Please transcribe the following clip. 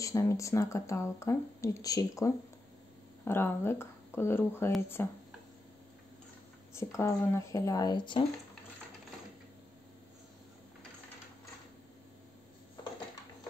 Міцна каталка від Чіко. Равлик, коли рухається, цікаво нахиляється.